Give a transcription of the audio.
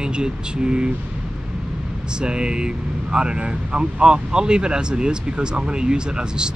Change it to, say, I don't know, I'll leave it as it is because I'm going to use it as a